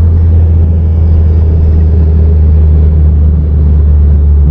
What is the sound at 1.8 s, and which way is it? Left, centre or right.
Vehicle, centre.